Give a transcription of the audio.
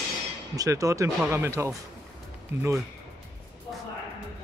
Und stellt dort den Parameter auf 0.